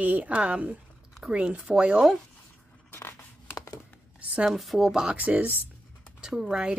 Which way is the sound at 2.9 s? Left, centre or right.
Left.